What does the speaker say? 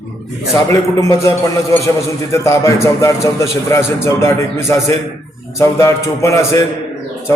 साबळे कुटुंबाचा 50 वर्षापासून तिथे ताबा आहे. 14/8/14 क्षेत्र असेल, 14/8/21 असेल, 14/8/54 असेल.